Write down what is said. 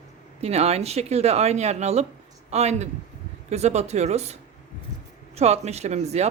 Yine aynı şekilde aynı yerden alıp aynı göze batıyoruz. Çoğaltma işlemimizi yaptık.